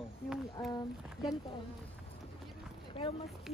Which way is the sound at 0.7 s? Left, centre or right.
Centre.